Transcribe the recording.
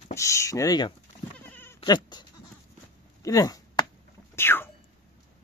Şşş, nereye gidiyorsun? Git. Gidin.